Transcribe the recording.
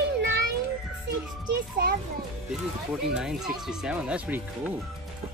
967. This is 4967. That's pretty cool.